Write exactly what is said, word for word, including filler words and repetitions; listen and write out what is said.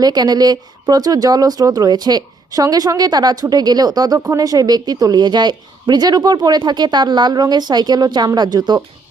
ক্যানেলে প্রচুর জল ও স্রোত রয়েছে। সঙ্গে সঙ্গে তারা ছুটে গেলেও ততক্ষণে সেই ব্যক্তি তলিয়ে যায়। ব্রিজের উপর পড়ে থাকে তার লাল রঙের সাইকেল ও চামড়ার জুতো।